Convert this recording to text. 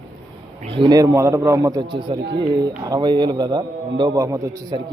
Junior మొదటి బహుమతి వచ్చేసరికి 60,000 బ్రదర్. రెండో బహుమతి వచ్చేసరికి